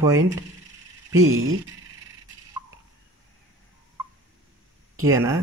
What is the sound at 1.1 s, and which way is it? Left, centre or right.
Speech, right.